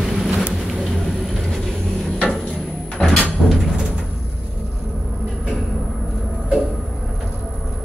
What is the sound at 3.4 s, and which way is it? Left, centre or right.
Music, centre.